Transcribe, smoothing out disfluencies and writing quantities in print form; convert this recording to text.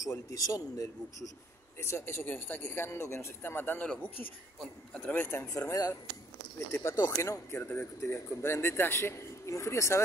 O el tizón del buxus. Eso que nos está quejando, que nos está matando los buxus a través de esta enfermedad, este patógeno, que ahora te voy a contar en detalle. Y me gustaría saber.